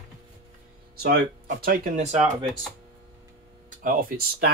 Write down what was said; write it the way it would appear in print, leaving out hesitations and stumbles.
So I've taken this out of its off its stand.